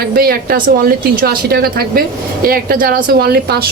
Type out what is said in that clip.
থাকবে। এই একটা আছে অনলি 380 টাকা থাকবে। এই একটা যারা আছে অনলি 500।